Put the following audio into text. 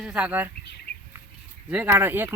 સાગર, જોઈ કાઢો એક.